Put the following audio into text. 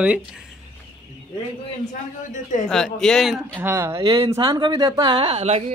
एक तो इंसान को भी देते हैं। हाँ, ये इंसान को भी देता है, हालांकि।